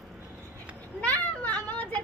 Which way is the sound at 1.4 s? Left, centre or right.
Centre.